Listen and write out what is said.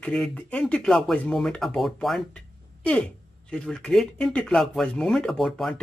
Create the anticlockwise moment about point A. So it will create anticlockwise moment about point